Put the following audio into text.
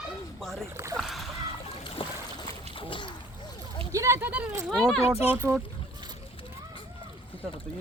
কি রে তোদের? ওট ওট ওট ওট।